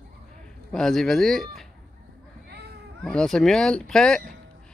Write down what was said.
Vas-y, vas-y. Voilà Samuel, prêt?